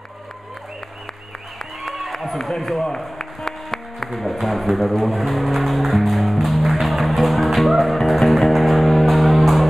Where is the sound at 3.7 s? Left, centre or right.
Centre.